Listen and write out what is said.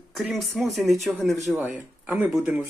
Крім смузі, нічого не вживає. А ми будемо.